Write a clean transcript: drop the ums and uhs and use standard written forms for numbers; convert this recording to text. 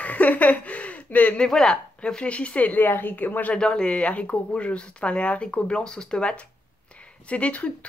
Mais voilà, réfléchissez, les haricots, moi j'adore les haricots rouges, enfin les haricots blancs sauce tomate. C'est des trucs.